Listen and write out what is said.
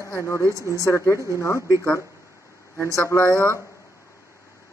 Anode is inserted in a beaker and supply a